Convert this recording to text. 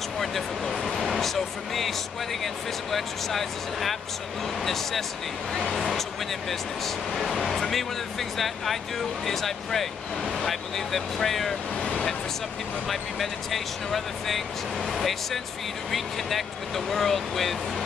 More difficult. So for me, sweating and physical exercise is an absolute necessity to win in business. For me, one of the things that I do is I pray. I believe that prayer, and for some people it might be meditation or other things, a sense for you to reconnect with the world, with